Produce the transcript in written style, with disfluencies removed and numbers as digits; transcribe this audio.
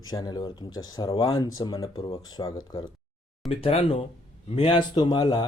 चॅनलवर तुमच्या सर्वांचं मनपूर्वक स्वागत करतो. मित्रांनो, मी आज तुम्हाला